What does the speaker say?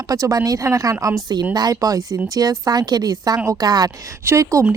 ปัจจุบันนี้ธนาคารออมสินได้ปล่อยสินเชื่อสร้างเครดิตสร้างโอกาส ช่วยกลุ่ม